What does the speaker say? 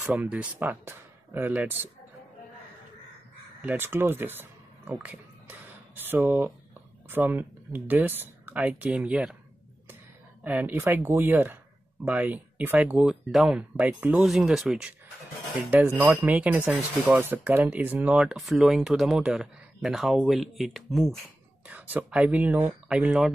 From this path. Let's close this. Okay, so from this I came here, and if I go here if I go down by closing the switch, it does not make any sense because the current is not flowing through the motor. Then how will it move? So I will not.